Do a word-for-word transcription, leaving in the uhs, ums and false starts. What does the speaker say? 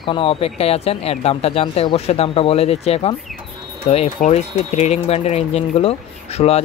এখনও অপেক্ষায় আছেন এর দামটা জানতে, অবশ্যই দামটা বলে দিচ্ছি এখন। তো এই four speed three ring ব্যান্ডের ইঞ্জিনগুলো ষোলো হাজার।